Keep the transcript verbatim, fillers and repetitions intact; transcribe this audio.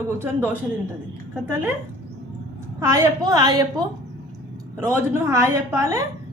కూర్చొని దోశ తింటుంది కదలే. హాయ్ చెప్పు, హాయ్ చెప్పు. రోజు నువ్వు హాయ్ చెప్పాలి.